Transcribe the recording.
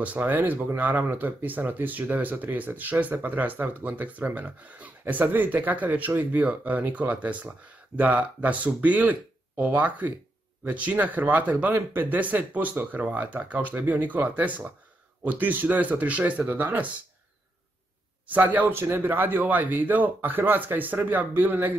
Jugoslaveni, zbog naravno to je pisano 1936. Pa treba staviti kontekst vremena. E sad vidite kakav je čovjek bio Nikola Tesla. Da su bili ovakvi većina Hrvata, ili barem 50% Hrvata, kao što je bio Nikola Tesla, od 1936. do danas, sad ja uopće ne bi radio ovaj video, a Hrvatska i Srbija bi bili negdje.